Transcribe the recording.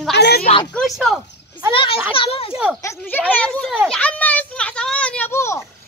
أنا اسمع الكوشو، أنا اسمع الكوشو. اسمع يا أبوه، يا عم اسمع ثواني يا أبوه.